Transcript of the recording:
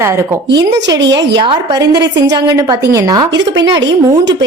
இருக்கும். இந்த செடியை யார் பரிந்துரை செஞ்சாங்கன்னு பாத்தீங்கன்னா, இதுக்கு பின்னாடி 3